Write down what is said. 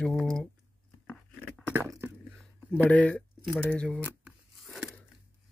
जो बड़े बड़े जो।